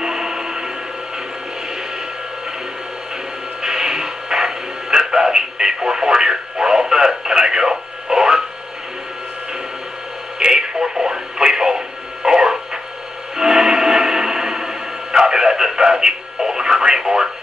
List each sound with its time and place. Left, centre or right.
0.0 s music: centre
3.6 s radio: centre
10.4 s radio: centre
13.4 s music: centre